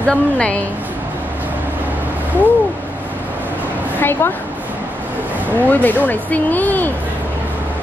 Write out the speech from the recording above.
Dâm này. Hay quá. Ui, mấy đồ này xinh ý.